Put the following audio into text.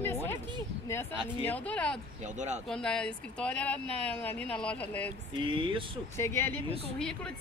Começou aqui, em Eldorado. Em Eldorado. Quando a escritório era ali na loja Leves. Isso. Cheguei ali com o currículo.